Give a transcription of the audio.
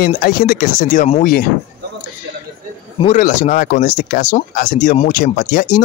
Hay gente que se ha sentido muy, muy relacionada con este caso, ha sentido mucha empatía y no.